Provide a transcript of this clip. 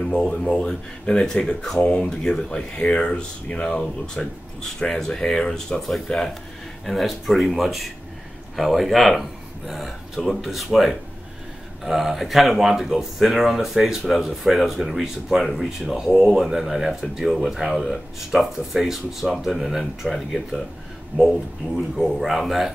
Mold and molding. Then I take a comb to give it like hairs, you know, it looks like strands of hair and stuff like that. And that's pretty much how I got them to look this way. I kind of wanted to go thinner on the face, but I was afraid I was going to reach the point of reaching a hole, and then I'd have to deal with how to stuff the face with something and then try to get the mold glue to go around that.